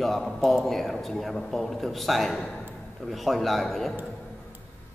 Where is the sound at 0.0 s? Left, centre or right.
Centre.